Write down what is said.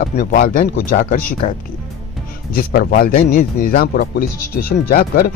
अपने वालिदैन को जाकर शिकायत की, जिस पर वालिदैन ने निजामपुरा पुलिस स्टेशन जाकर